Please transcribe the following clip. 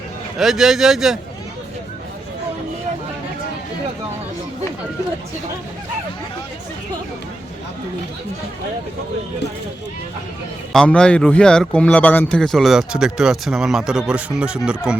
এই যে এই যে এই যে। আমরা এই রুহিয়ার কমলা বাগান থেকে চলে যাচ্ছে, দেখতে পাচ্ছেন আমার মাথার উপরে সুন্দর সুন্দর কমলা।